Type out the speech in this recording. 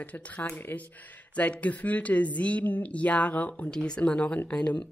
Heute trage ich seit gefühlte 7 Jahre und die ist immer noch in einem